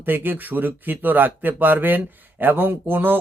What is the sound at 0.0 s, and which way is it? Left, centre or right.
Speech, right.